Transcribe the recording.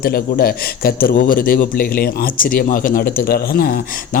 கூட கர்த்தர் ஒவ்வொரு தெய்வ பிள்ளைகளையும் ஆச்சரியமாக நடத்துகிறார். ஆனால்